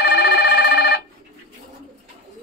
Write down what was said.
(no speech)